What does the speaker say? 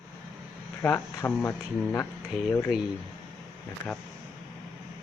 พระธรรมทินนเถรี นะครับ